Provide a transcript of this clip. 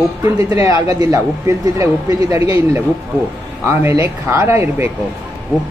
ಉಪ್ಪಿಲ್ದಿದ್ದರೆ ಆಗೋದಿಲ್ಲ. ಉಪ್ಪಿಲ್ದಿದ್ರೆ ಉಪ್ಪಿಲ್ದಿದ್ದ ಅಡುಗೆ ಇಲ್ಲ. ಉಪ್ಪು, ಆಮೇಲೆ ಖಾರ ಇರಬೇಕು. ಉಪ್ಪು.